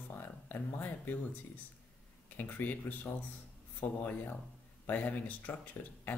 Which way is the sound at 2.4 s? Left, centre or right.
Left.